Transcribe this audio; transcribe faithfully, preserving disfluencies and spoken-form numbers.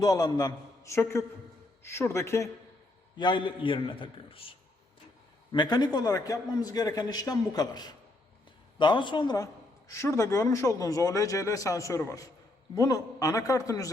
Alandan söküp şuradaki yaylı yerine takıyoruz. Mekanik olarak yapmamız gereken işlem bu kadar. Daha sonra şurada görmüş olduğunuz O L C L sensörü var. Bunu anakartın üzerine